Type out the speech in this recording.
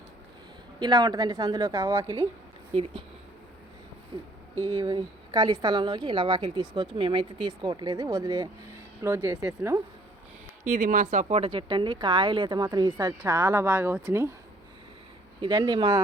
ఇలా ఉంటుందండి సందులోకి ఆ వాకిలి. ఇది ఈ ఖాళీ స్థలంలోకి ఇలా వాకిలి తీసుకోవచ్చు. మేమైతే తీసుకోవట్లేదు, వదిలే క్లోజ్ చేసేసినాం. ఇది మా సపోటా చెట్టు అండి. కాయలు అయితే మాత్రం ఈసారి చాలా బాగా వచ్చినాయి. ఇదండి మా.